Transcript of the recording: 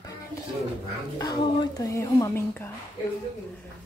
Ahoj, to je jeho maminka.